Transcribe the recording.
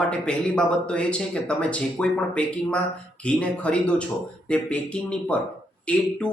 માટે પહેલી બાબત તો એ છે કે તમે જે કોઈ પણ પેકિંગમાં ઘીને ખરીદો છો તે પેકિંગની પર A2.